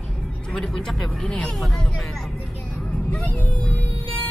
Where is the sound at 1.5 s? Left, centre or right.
Centre.